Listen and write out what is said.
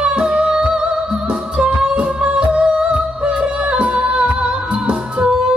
ใจเมืองพระ